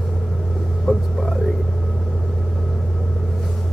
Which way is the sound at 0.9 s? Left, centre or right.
Centre.